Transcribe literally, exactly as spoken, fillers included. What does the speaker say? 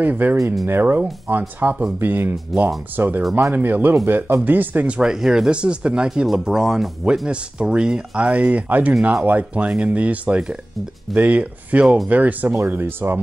Very narrow on top of being long. So they reminded me a little bit of these things right here. This is the Nike LeBron Witness three. I, I do not like playing in these. Like, they feel very similar to these. So I'm